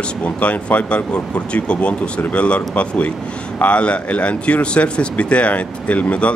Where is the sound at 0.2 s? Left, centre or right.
Left.